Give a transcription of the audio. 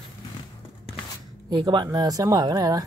Thì các bạn sẽ mở cái này ra.